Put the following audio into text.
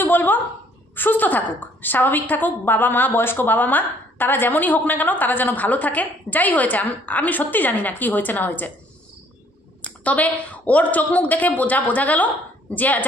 বলবো সুস্থ থাকুক, স্বাভাবিক থাকুক, বাবা মা, বয়স্ক বাবা মা, তারা যেমনই হোক না কেন তারা যেন ভালো থাকে। যাই হয়েছে, আমি সত্যি জানি না কি হয়েছে না হয়েছে, তবে ওর চোখ মুখ দেখে বোঝা গেল যে।